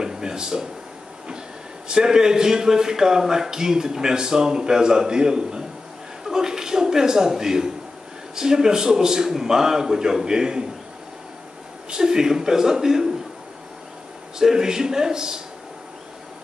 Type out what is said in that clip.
Dimensão. Se é perdido, vai ficar na quinta dimensão, no pesadelo, né? Agora, o que é o pesadelo? Você já pensou você com mágoa de alguém? Você fica no pesadelo. Você vigilece.